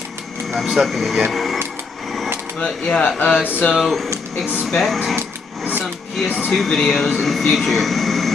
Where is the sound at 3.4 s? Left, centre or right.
Left.